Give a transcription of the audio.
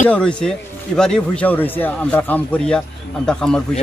পয়সাও রইছে, এবারই পয়সাও রইছে, আমরা কাম করিয়া, আমরা কামর পয়সা।